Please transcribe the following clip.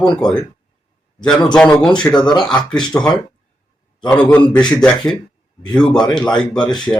করে যেন জনগণ সেটা দ্বারা আকৃষ্ট হয়, জনগণ বেশি দেখে, ভিউ বাড়ে, লাইক বাড়ে, শেয়ার।